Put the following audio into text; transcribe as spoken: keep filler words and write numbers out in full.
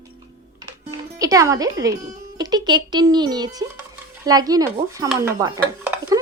এটা আমাদের রেডি। একটি কেক টিন নিয়ে নিয়েছি, লাগিয়ে নেব সামান্য বাটার। এখানে।